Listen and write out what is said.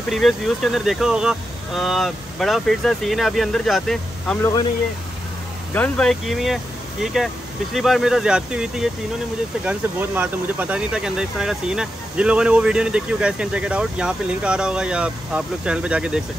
Previous views के अंदर देखा होगा, बड़ा फिट सा सीन है। अभी अंदर जाते हैं, हम लोगों ने ये गन बाई की हुई है, ठीक है। पिछली बार मेरे साथ ज़्यादती हुई थी, ये तीनों ने मुझे इससे गन से बहुत मारा था, मुझे पता नहीं था कि अंदर इस तरह का सीन है। जिन लोगों ने वो वीडियो नहीं देखी वो guys can check it out, यहाँ पे लिंक आ रहा होगा या आप लोग चैनल पे जाके देख सकते हैं।